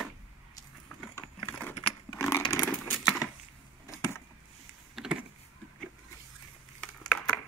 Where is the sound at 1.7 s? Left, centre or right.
Centre.